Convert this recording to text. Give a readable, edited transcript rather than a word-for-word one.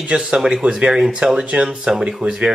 Just somebody who is very intelligent, somebody who is very